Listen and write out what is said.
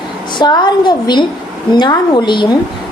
சார்ங்க will நாண் ஒளியும்.